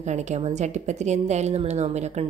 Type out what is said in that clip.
കാണിക്കാൻ പോകുന്നത്. ചട്ടിപ്പത്തിരി എന്തായാലും നമ്മൾ നോമ്പിനൊക്കെ.